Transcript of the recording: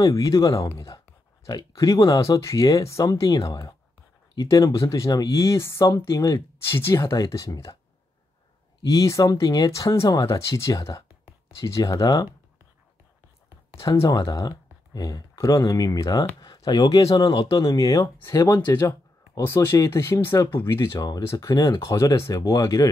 With가 나옵니다. 자, 그리고 나서 뒤에 something이 나와요. 이때는 무슨 뜻이냐면 이 something을 지지하다의 뜻입니다. 이 something에 찬성하다, 지지하다. 지지하다, 찬성하다. 예, 그런 의미입니다. 자, 여기에서는 어떤 의미예요? 세 번째죠. associate himself with죠. 그래서 그는 거절했어요. 뭐 하기를?